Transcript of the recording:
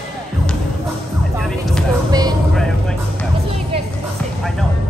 It's gonna be Stupid. Right, I know.